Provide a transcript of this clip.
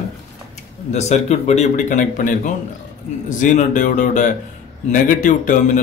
இந்த சர்க்யூட் படி எப்படி கனெக்ட் பண்ணியிருக்கோம், ஜீனர் டயோடோட நெகட்டிவ் டெர்மினல்.